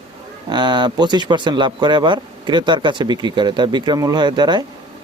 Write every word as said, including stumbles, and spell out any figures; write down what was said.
পঁচিশ পার্সেন্ট লাভ করে আবার ক্রেতার কাছে বিক্রি করে, তার বিক্রয় মূল্য হয়ে দাঁড়ায়।